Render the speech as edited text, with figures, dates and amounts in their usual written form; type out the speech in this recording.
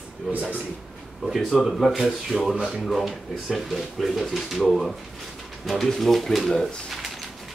Precisely. Okay, so the blood test show nothing wrong except the platelets is lower. Now these low platelets.